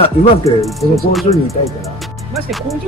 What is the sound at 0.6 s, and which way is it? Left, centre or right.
Speech, centre.